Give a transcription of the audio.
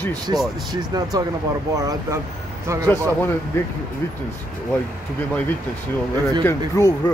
She's not talking about a bar. I'm talking about. Just I want to make witness, like to be my witness, you know, and I can prove her.